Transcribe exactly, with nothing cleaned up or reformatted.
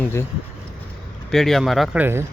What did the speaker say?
પેડિયામાં રખડે છે.